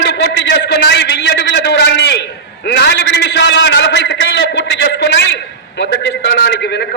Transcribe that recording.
పూర్తి చేసుకున్నాయి. 1000 అడుగుల దూరాన్ని 4 నిమిషాల 40 సెకండ్లలో పూర్తి చేసుకున్నాయి. మొదటి స్థానానికి వెనుక.